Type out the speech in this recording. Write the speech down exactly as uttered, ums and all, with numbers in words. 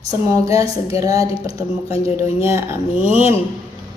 Semoga segera dipertemukan jodohnya, amin.